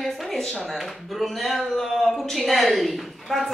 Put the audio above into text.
Jest, to nie jest Chanel. Brunello Cucinelli. Bardzo.